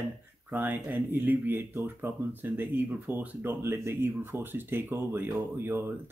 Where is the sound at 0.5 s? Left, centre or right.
Right.